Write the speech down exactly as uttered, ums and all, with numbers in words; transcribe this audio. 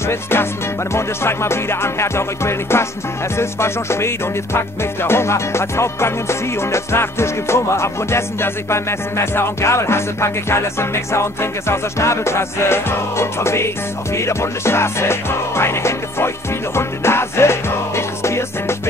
Schwitzkasten. Meine Munde steigt mal wieder am Herd, doch ich will nicht fasten. Es ist zwar schon spät und jetzt packt mich der Hunger. Als Hauptgang M C und als Nachtisch gibt's Hummer. Aufgrund dessen, dass ich beim Essen Messer und Gabel hasse, packe ich alles im Mixer und trinke es aus der Schnabeltasse. Unterwegs auf jeder Bundesstraße, meine Hände feucht wie eine Hundenase. Ich riskier's, denn ich bin